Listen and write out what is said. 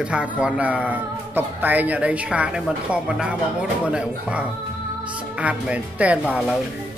ថាគ្រាន់តែតុបតែងដីឆាកនេះមិនធម្មតាបងប្អូនមើលនេះវ៉ាវស្អាតមែនតែនបាទឥឡូវ។